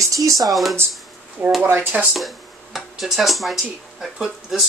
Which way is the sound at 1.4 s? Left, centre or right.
Right.